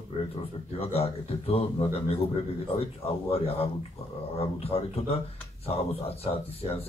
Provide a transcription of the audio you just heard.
რეტროსპექტივა გააკეთეთო, რადგან მეგობრები ვიყავით, უარი აღარ ვუთხარითო და საღამოს 10 საათის სეანსი.